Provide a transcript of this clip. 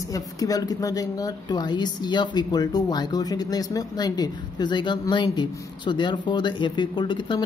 F की value कितना हो जाएगा, twice F equal to y का कोएफिशिएंट कितना है इसमें 19, तो हो जाएगा 90। So therefore the F equal to कितना।